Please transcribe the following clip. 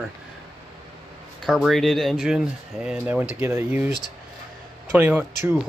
Carbureted engine, and I went to get a used 22